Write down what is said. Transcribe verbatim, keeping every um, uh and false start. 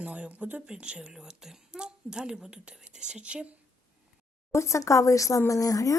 Буду підживлювати. Ну, далі буду дивитися, чим. Ось така вийшла в мене грядка.